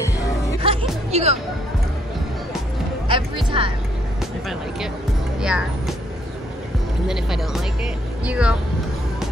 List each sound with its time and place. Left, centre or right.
0.6 s music: centre
3.1 s music: centre
5.4 s speech: centre
7.1 s speech: centre